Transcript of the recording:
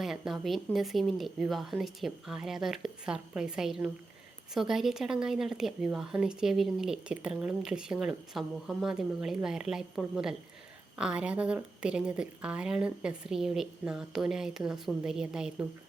നവീൻ നസീമിന്റെ വിവാഹ നിശ്ചയം ആരാധകർക്ക് സർപ്രൈസായിരുന്നു. സ്വകാര്യ ചടങ്ങായി നടത്തിയ വിവാഹ നിശ്ചയ വിരുന്നിലെ ചിത്രങ്ങളും ദൃശ്യങ്ങളും സമൂഹ മാധ്യമങ്ങളിൽ വൈറലായപ്പോൾ മുതൽ ആരാധകർ തിരഞ്ഞത് ആരാണ് നസ്രിയയുടെ നാത്തൂനായെത്തുന്ന സുന്ദരി എന്നായിരുന്നു.